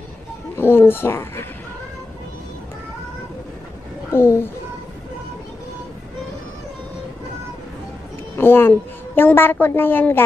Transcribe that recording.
Ayan siya. Okay. Ayan. Yung barcode na yan, guys.